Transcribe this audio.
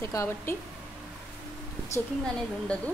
కాబట్టి చెకింగ్ అనేది ఉండదు.